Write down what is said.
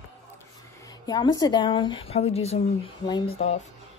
Yeah, I'm gonna sit down, probably do some lame stuff.